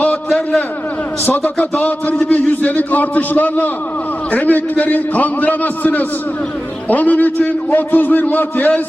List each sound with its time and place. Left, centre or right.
1.2 s a man's voice: left